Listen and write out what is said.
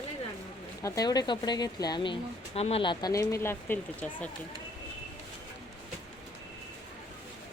आता एवढे कपडे घेतले आम्ही, आम्हाला आता नेहमी लागतील तिच्यासाठी.